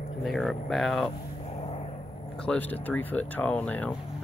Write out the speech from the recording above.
And they are about close to 3 foot tall now.